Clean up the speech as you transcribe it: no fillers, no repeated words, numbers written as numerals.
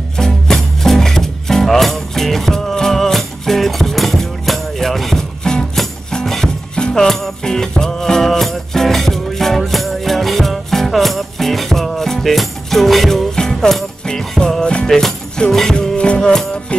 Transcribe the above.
Happy birthday to you, Diana. Happy birthday to you, Diana. Happy birthday to you. Happy birthday to you. Happy.